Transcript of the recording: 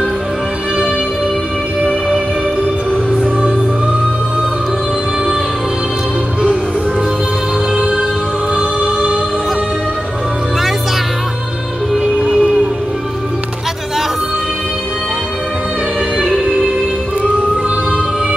ありがとうございます。